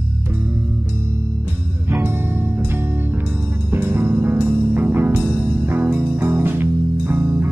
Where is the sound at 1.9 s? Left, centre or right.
Right.